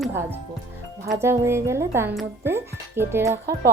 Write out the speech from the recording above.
ভাজবো। ভাজা হয়ে গেলে তার মধ্যে কেটে রাখা।